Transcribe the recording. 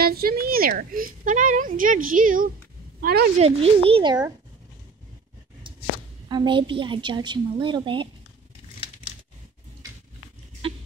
Judge him either. But I don't judge you. I don't judge you either. Or maybe I judge him a little bit.